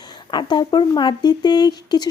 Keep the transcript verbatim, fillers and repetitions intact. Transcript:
আর তারপর মার দিতেই কিছু।